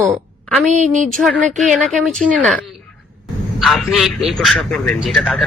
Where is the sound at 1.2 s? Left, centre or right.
Centre.